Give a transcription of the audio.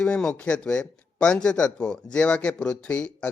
મુખ્યત્વે પંચતત્વો જેવા કે પૃથ્વી,